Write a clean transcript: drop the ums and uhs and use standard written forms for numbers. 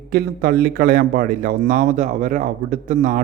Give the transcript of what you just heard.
ഒരിക്കലും തള്ളിക്കളയാൻ പാടില്ല. ഒന്നാമത് അവർ അവിടുത്തെ.